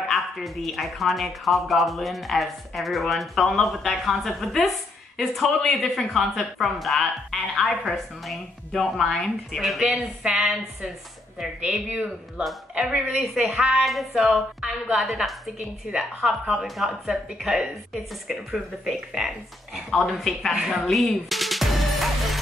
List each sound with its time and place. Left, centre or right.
0.1 s a woman's voice: centre
9.6 s speech: centre
9.8 s speech: centre
12.8 s speech: centre
13.5 s speech: centre
13.8 s speech: centre
20.5 s speech: centre
20.8 s music: centre